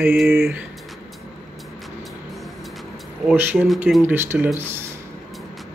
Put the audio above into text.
ये ocean king distillers.